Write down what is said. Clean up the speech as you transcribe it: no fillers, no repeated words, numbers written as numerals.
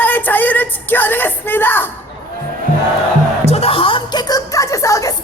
자유를 지켜내겠습니다. 저도 함께 끝까지 싸우겠습니다.